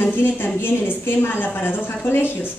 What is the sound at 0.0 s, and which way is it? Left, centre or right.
A woman's voice, left.